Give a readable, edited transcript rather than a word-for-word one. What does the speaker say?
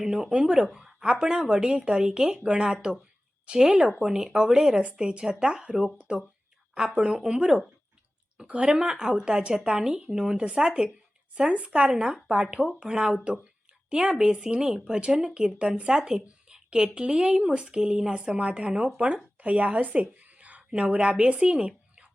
ઘરનો ઉંબરો આપણા વડીલ તરીકે ગણાતો, જે લોકોને અવળે રસ્તે જતા રોકતો. આપણો ઉંબરો ઘરમાં આવતા જતાની નોંધ સાથે સંસ્કારના પાઠો ભણાવતો. ત્યાં બેસીને ભજન કીર્તન સાથે કેટલીય મુશ્કેલીના સમાધાનો પણ થયા હશે. નવરા બેસીને.